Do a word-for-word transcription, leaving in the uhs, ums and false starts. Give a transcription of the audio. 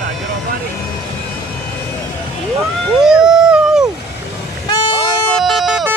Woo!